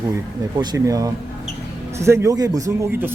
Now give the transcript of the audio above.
네, 보시면 선생님 요게 무슨 고기죠?